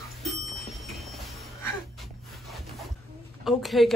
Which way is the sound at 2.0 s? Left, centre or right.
Centre.